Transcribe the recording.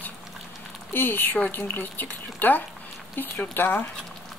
И еще один листик сюда и сюда.